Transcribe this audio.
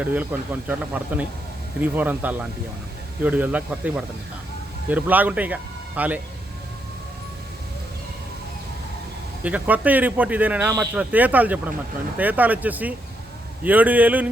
7,000 కొన్ని కొన్ని చోట్ల పడుతున్నాయి. 3-4 అంతాలు లాంటివి ఏమైనా ఉంటాయి 7,000 దాకా కొత్తవి పడుతున్నాయి తాళ్ళు. ఎరుపులాగుంటాయి ఇక తాలే. ఇక కొత్త రిపోర్ట్ ఇదేనా మర్చిపోయి తేతాలు చెప్పడం మర్చిపోయింది. తేతాలు వచ్చేసి 7,000.